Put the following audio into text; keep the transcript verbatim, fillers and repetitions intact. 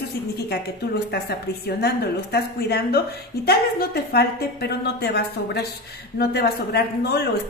Eso significa que tú lo estás aprisionando, lo estás cuidando y tal vez no te falte, pero no te va a sobrar, no te va a sobrar, no lo